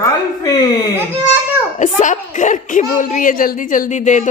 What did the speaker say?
सब करके बोल रही है जल्दी जल्दी दे दो।